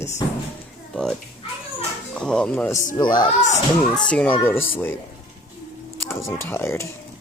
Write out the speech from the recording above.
But oh, I'm gonna relax and soon I'll go to sleep because I'm tired.